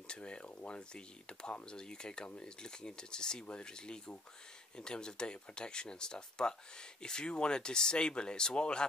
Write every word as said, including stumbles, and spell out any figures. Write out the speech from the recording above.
Into it, or one of the departments of the U K government is looking into it to see whether it's legal in terms of data protection and stuff. But if you want to disable it, so what will happen